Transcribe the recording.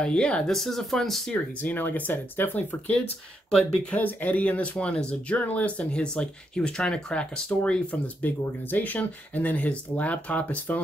Yeah, this is a fun series. You know, like I said, it's definitely for kids, but because Eddie in this one is a journalist and he was trying to crack a story from this big organization, and then his laptop, his phone